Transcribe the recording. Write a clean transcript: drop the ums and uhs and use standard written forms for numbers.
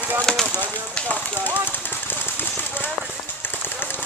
Down the hill, gotta be on the top side. You shoot wherever, dude.